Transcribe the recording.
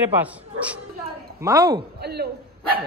मेरे पास। माऊ।